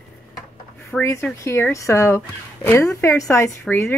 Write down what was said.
Freezer here, so it is a fair size freezer.